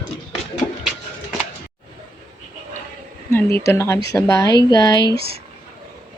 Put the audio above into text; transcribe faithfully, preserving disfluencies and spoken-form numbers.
Nandito na kami sa bahay, guys.